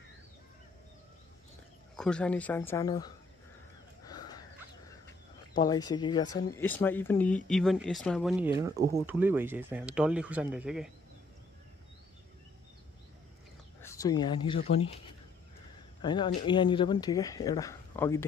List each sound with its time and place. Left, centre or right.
2.0 s speech: centre
4.0 s dog: centre
5.6 s speech: centre
13.7 s speech: centre